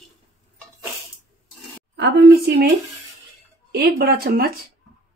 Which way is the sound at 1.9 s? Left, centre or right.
Right.